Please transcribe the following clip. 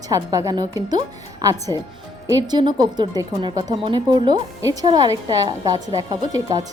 ছাদ বাগানেও কিন্তু আছে। এর জন্য কবুতর দেখে ওনার কথা মনে পড়লো। এছাড়াও আরেকটা গাছ দেখাবো, যে গাছ।